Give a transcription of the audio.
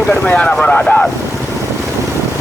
கடுமையான போராட்டம்.